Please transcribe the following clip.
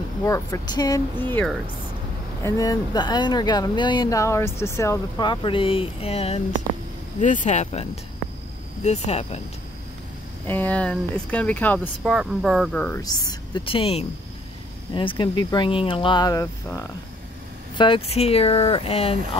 Worked for 10 years. And then the owner got $1 million to sell the property, and this happened. This happened. And it's going to be called the Spartanburgers, the team. And it's going to be bringing a lot of folks here and